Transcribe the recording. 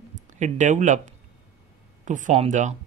It developed to form the